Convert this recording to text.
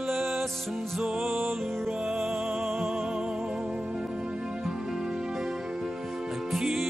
Lessons all around. I keep.